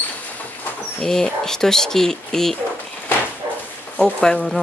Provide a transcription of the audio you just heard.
ひとしきりおっぱいを飲